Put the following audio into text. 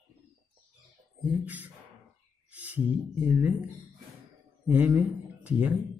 X C L A M A T I.